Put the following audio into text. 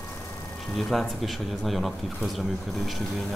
És ugye itt látszik is, hogy ez nagyon aktív közreműködést igényel.